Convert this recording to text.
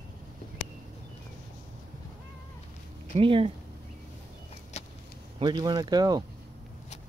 Come here. Where do you want to go?